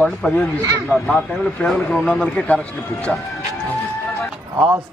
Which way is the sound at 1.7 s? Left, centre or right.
Centre.